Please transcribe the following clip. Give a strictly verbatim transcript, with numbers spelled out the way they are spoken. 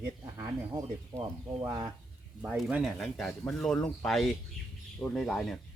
เฮ็ดอาหารเนี่ยเฮาได้พร้อมเพราะว่าใบมันเนี่ยหลังจากที่มันหล่นลงไป หล่นหลายๆเนี่ย